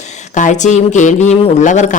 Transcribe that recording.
കാഴ്ചയും കേൾവിയും ഉള്ളവർ.